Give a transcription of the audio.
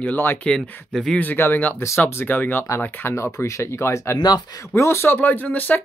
You're liking, the views are going up, the subs are going up, and I cannot appreciate you guys enough. We also uploaded on the 2nd.